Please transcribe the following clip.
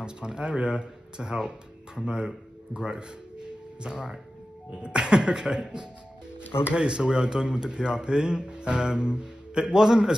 Transplant area to help promote growth. Is that right? Mm-hmm. Okay. Okay, so we are done with the PRP. It wasn't as